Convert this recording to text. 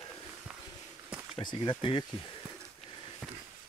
A gente vai seguindo a trilha aqui.